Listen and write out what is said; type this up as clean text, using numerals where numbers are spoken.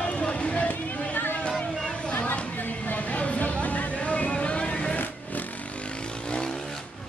You guys see Green That was upside down.